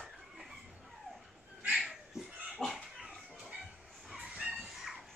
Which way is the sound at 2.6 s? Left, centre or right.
Centre.